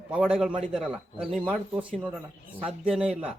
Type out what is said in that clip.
ಪವಾಡಗಳು ಮಾಡಿದಾರಲ್ಲ, ಅಲ್ಲಿ ನೀವು ಮಾಡಿ ತೋರಿಸಿ ನೋಡೋಣ, ಸಾಧ್ಯನೇ ಇಲ್ಲ.